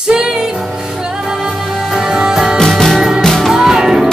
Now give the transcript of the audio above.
See.